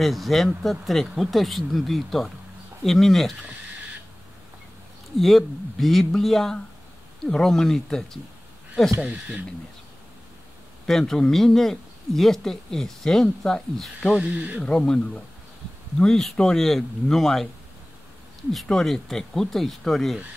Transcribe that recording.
Prezentă, trecută și din viitor. Eminescu. E Biblia românității. Ăsta este Eminescu. Pentru mine este esența istoriei românilor. Nu istorie numai istorie trecută, istorie.